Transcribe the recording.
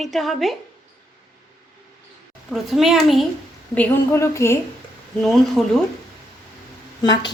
নিতে হবে। প্রথমে আমি বেগুনগুলোকে নুন হলুদ মাখিয়ে।